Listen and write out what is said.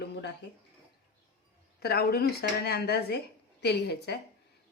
अवलंबून आहे. तर आवडीनुसार आणि अंदाजे तेल घ्यायचं आहे.